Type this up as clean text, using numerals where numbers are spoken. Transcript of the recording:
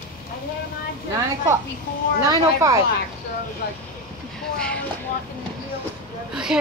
I had them on 9 o'clock. Before 9:05. So it was like 4 hours walking in heels. Okay.